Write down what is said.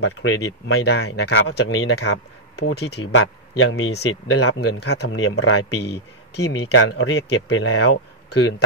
บัตรเครดิตไม่ได้นะครับนอกจากนี้นะครับผู้ที่ถือบัตรยังมีสิทธิ์ได้รับเงินค่าธรรมเนียมรายปีที่มีการเรียกเก็บไปแล้วคืน